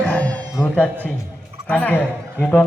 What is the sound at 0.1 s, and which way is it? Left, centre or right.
Cat, left.